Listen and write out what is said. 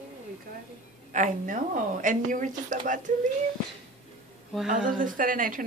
We got it. I know. And you were just about to leave. Wow. All of a sudden I turned.